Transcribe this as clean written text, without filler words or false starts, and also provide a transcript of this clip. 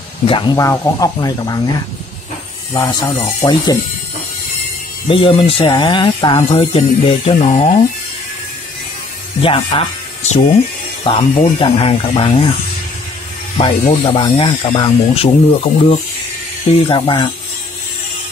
Gắn vào con ốc này các bạn nhé. Và sau đó quay chỉnh. Bây giờ mình sẽ tạm thời chỉnh để cho nó giảm áp xuống 8V chẳng hạn các bạn nha, 7V các bạn nha. Các bạn muốn xuống nữa cũng được, tùy các bạn.